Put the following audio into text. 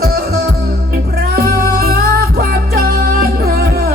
เพราะความจน